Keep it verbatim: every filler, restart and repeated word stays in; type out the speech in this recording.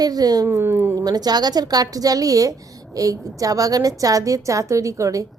মানে চা গাছের কাঠ জ্বালিয়ে এই চা বাগানের চা দিয়ে চা তৈরি করে।